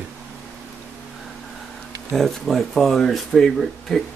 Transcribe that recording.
That's my father's favorite picture.